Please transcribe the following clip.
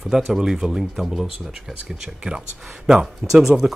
For that, I will leave a link down below so that you guys can check it out. Now, in terms of the